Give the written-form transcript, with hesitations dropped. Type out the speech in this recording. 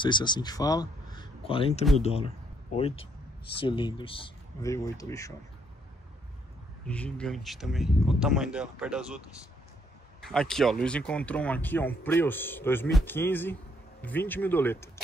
Sei se é assim que fala. 40 mil dólares. 8 cilindros. V8, bichona. Gigante também. Olha o tamanho dela, perto das outras. Aqui, ó. Luiz encontrou um aqui, ó. Um Prius 2015, 20 mil doleta.